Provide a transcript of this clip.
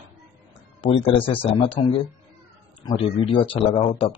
पूरी तरह से सहमत होंगे। और ये वीडियो अच्छा लगा हो तब।